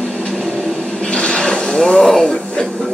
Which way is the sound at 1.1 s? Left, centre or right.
Left.